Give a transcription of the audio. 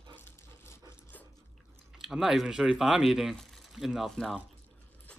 I'm not even sure if I'm eating enough now.